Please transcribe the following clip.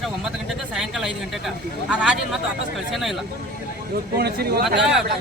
9 ಗಂಟೆಗೆ, ಸಾಯಂಕಾಲ 5 ಗಂಟೆಗೆ. ಅದಾದ ಮತ್ತೆ ವಾಪಸ್ ಕಳ್ಸೇನೂ ಇಲ್ಲ. ಮತ್ತೆ.